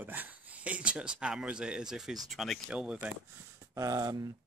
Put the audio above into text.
He just hammers it as if he's trying to kill the thing.